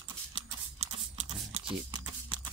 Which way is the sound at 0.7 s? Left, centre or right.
Centre.